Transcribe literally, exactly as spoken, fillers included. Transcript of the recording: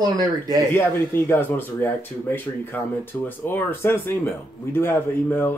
Every day. If you have anything you guys want us to react to, make sure you comment to us or send us an email. We do have an email.